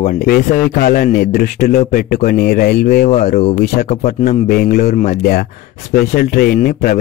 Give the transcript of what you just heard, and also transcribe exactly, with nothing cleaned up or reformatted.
వేసవి కాలాన్ని దృష్టిలో పెట్టుకొని రైల్వే వారు విశాఖపట్నం బెంగళూరు మధ్య స్పెషల్ ట్రైన్ని ప్రవేశ.